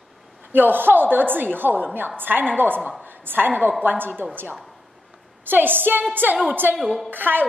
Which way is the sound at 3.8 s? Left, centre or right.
Right.